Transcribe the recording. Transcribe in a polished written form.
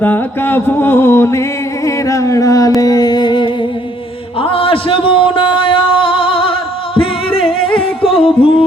কাফনের আড়ালে। আসবো না আর ফিরে কভু।